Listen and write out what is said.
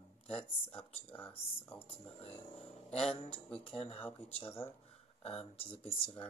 That's up to us ultimately. And we can help each other to the best of our